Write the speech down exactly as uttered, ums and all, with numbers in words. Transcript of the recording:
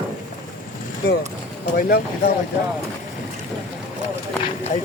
তো খাবাইলাম, কিতা খাবাইতা?